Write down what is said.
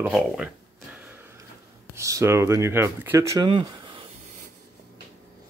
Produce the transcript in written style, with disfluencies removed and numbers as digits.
The hallway. So then you have the kitchen.